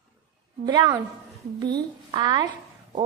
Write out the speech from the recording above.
Brown, B-R-O-W-N.